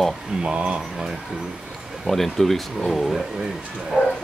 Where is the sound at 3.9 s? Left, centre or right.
Centre.